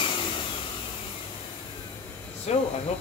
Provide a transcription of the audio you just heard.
So I hope